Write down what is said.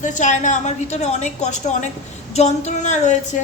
চায় না, আমার ভিতরে অনেক কষ্ট, অনেক যন্ত্রণা রয়েছে।